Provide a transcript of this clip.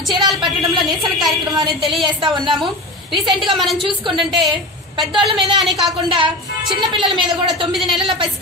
చీరాల పట్టణంలో నిరసన కార్యక్రమం అనేది తెలియజేస్తా ఉన్నాము. రీసెంట్ గా మనం చూసుకుంటుంటే పెద్దోళ్ళ మీద అనే కాకుండా చిన్నపిల్లల మీద కూడా 9 నెలల పసి